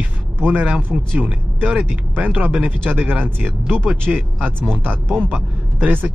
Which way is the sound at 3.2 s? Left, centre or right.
Right.